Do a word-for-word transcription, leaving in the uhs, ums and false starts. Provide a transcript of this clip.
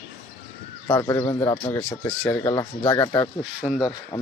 তারপরে বন্ধুরা আপনাদের সাথে শেয়ার করলাম, জায়গাটা খুব সুন্দর।